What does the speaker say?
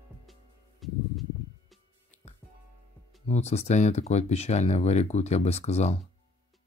Ну вот состояние такое печальное, very good, я бы сказал.